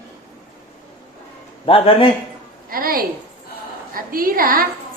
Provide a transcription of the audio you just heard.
దా ధరణి. అరే అదీరా.